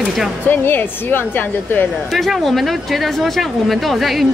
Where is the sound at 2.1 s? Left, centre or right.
Centre.